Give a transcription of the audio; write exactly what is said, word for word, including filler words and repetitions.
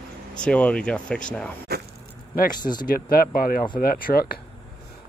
See what we got fixed now. Next is to get that body off of that truck.